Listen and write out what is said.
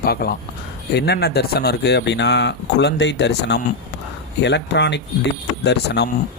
பார்க்கலாம். என்னென்ன தரிசனம் இருக்குது அப்படின்னா, குழந்தை தரிசனம், எலக்ட்ரானிக் டிப் தரிசனம்,